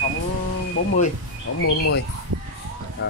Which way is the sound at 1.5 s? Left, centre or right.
Left.